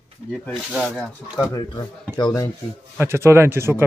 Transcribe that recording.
ये फिल्टर आ गया, सुक्का फिल्टर 14 इंची। अच्छा, 14 इंची सूखा।